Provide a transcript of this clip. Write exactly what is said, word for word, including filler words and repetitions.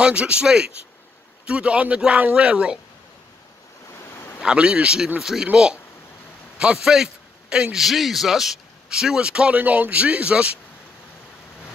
Hundred slaves through the Underground Railroad. I believe she even freed more. Her faith in Jesus, she was calling on Jesus.